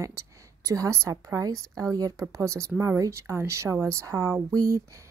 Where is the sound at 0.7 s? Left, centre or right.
Right.